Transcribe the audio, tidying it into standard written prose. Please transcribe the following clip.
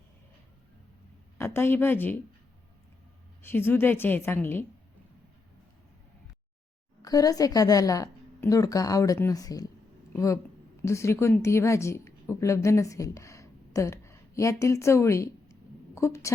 आता ही भाजी शिजू द्यायची आहे चांगली. खरंच एखाद्याला दोडका आवडत नसेल व दुसरी कोणतीही भाजी उपलब्ध नसेल तर यातील चवळी खूप छान.